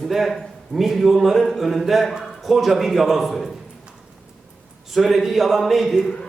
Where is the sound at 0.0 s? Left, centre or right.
Centre.